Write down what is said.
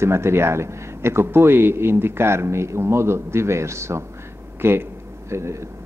Materiali. Ecco, puoi indicarmi un modo diverso che